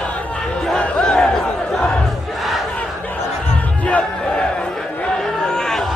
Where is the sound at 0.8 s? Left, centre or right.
Centre.